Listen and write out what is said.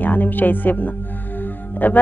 يعني مش هيسيبنا.